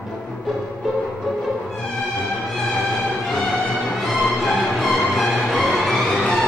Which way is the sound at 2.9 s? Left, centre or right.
Centre.